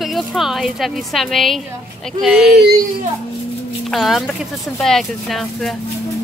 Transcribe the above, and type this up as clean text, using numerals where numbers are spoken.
Got your pies, have you, Sammy? Yeah. Okay. I'm looking for some burgers now for.